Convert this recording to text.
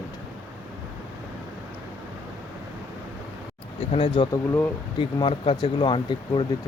এখানে যতগুলো tick mark আছে এগুলো আনটিক করে দিতে।